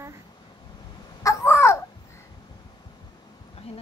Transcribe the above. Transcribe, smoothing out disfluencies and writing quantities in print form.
Ako!